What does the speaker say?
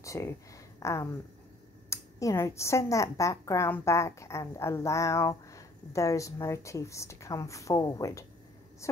To, you know, send that background back and allow those motifs to come forward. So